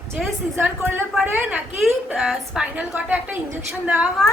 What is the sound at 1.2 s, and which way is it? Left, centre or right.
A woman's voice, centre.